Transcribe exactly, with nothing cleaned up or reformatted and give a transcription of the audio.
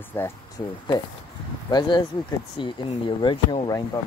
That to effect. Whereas as we could see in the original Rainbow.